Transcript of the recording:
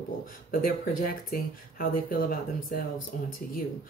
But they're projecting how they feel about themselves onto you.